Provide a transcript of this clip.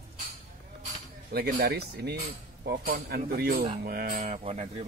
Legendaris ini pohon anturium. Pohon anturium.